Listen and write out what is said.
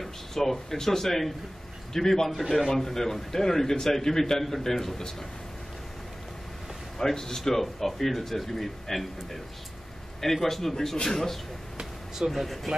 So instead of saying, give me one container, one container, one container, you can say, give me 10 containers of this kind. Right? So just a field that says, give me n containers. Any questions on resource request? So the